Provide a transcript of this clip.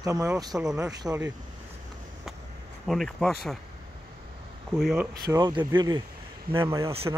Tamo je ostalo nešto, ali onih pasa koji su ovde bili nema. Ja se